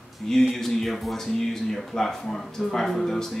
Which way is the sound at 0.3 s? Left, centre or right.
Centre.